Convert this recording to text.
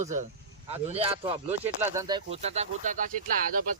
છે. આ જોજે, આ થોભલો કેટલા છે ને ખોતરતા ખોતરતા કેટલા આજે પછી.